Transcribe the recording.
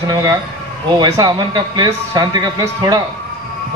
होगा, वो वैसा अमन का प्लेस, शांति का प्लेस थोड़ा।